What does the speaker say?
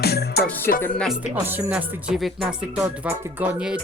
To 17, 18, 19 to 2 tygodnie.